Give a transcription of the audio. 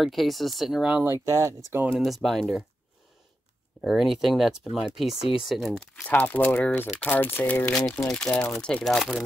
Cases sitting around like that, it's going in this binder. Or anything that's been my PC sitting in top loaders or card savers or anything like that. I'm going to take it out, put it in.